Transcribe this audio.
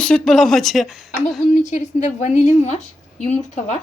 Süt bulamacı. Ama bunun içerisinde vanilin var, yumurta var.